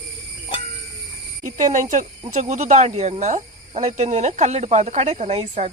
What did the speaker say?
ಇತ್ತೆನ ಇಂಚ ಇಂಚ ಗುದು ದಾಂಡಿ ಅನ್ನ. ನನ್ನ ಇತ್ತೆ ಕಲ್ಲಿಡು ಪಾದ ಕಡೆಕ ನೈಸ್.